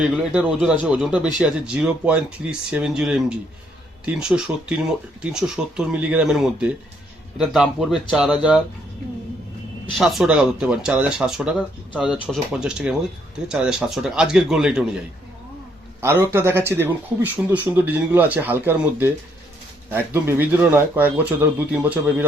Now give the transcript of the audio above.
এগুলো, এটার ওজন আছে, ওজনটা বেশি আছে, 0.370 mg, 370 মিলিগ্রামের মধ্যে। এটার দাম পড়বে 4700 টাকা ধরতে পারেন, 4700 টাকা, 4650 টাকার মধ্যে থেকে 4700 টাকা আজকের গোল্ড রেট অনুযায়ী। আরও একটা দেখাচ্ছি, দেখুন খুবই সুন্দর সুন্দর ডিজাইনগুলো আছে হালকার মধ্যে, একদম বেবিদেরও নয়, কয়েক বছর ধরো 2-3 বছর বেবিরা।